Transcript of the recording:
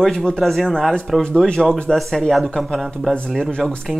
Hoje vou trazer análise para os dois jogos da Série A do Campeonato Brasileiro, jogos que